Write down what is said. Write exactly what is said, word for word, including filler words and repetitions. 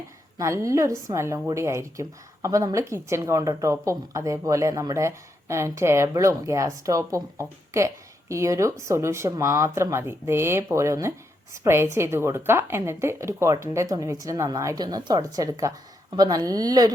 നല്ലൊരു സ്മെല്ലും കൂടി ആയിരിക്കും. അപ്പോൾ നമ്മൾ കിച്ചൺ കൗണ്ടർ ടോപ്പും അതേപോലെ നമ്മുടെ ടേബിളും ഗ്യാസ് സ്റ്റോപ്പും ഒക്കെ ഈ ഒരു സൊല്യൂഷൻ മാത്രം മതി. ഇതേപോലെ ഒന്ന് സ്പ്രേ ചെയ്ത് കൊടുക്കുക. എന്നിട്ട് ഒരു കോട്ടന്റെ തുണി വെച്ചിട്ട് നന്നായിട്ടൊന്ന് തുടച്ചെടുക്കുക. അപ്പോൾ നല്ലൊരു